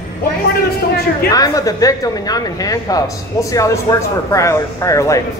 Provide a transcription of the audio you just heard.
What part of this don't you get? I'm the victim and I'm in handcuffs. We'll see how this works for prior life.